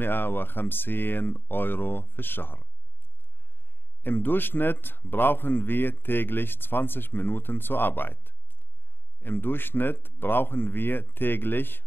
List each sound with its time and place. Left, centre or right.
0.0 s a man's voice: left
4.0 s a man's voice: left